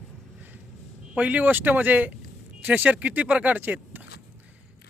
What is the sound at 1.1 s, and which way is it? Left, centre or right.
A man's voice, right.